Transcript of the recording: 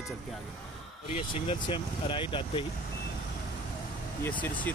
चलते हैं आगे। और ये सिग्नल से हम राइट आते ही ये सिरसी।